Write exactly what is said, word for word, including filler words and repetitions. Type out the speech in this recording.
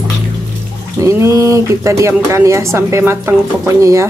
Ini kita diamkan ya sampai matang pokoknya ya.